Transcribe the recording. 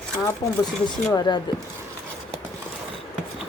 ஆப்பம் புசு புசுன்னு வராது.